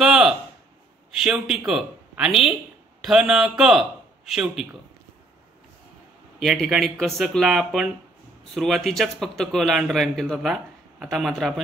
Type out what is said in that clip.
क शेवटी क आणि ठणक शेवटी क. या ठिकाणी कसकला आपण सुरुवातीच्याच फक्त क ला अंडरलाईन केलं होता, आता मात्र आपण.